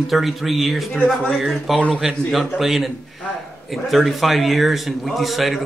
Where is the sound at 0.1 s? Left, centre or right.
Centre.